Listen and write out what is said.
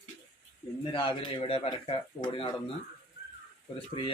ഇന്ന് രാവിലെ ഇവിടെ പരക്കെ ഓടി നടന്ന് ഒരു സ്ത്രീയെ.